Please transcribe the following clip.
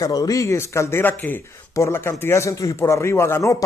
Rodríguez, Caldera que por la cantidad de centros y por arriba ganó.